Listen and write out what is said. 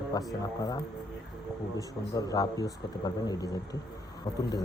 পাচ্ছেন আপনারা, খুবই সুন্দর, রাফ ইউজ করতে পারবেন এই ডিজাইনটি, নতুন ডিজাইন।